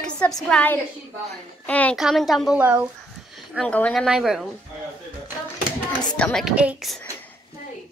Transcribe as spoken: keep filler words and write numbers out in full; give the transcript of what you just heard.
Subscribe and comment down below. I'm going to my room. My stomach aches.